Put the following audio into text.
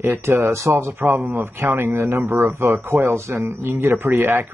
It solves the problem of counting the number of coils, and you can get a pretty accurate